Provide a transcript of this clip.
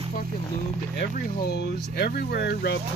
Fucking lubed every hose, everywhere rubbed.